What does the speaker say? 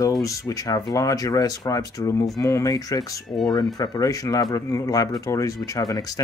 Those which have larger airscribes to remove more matrix, or in preparation laboratories which have an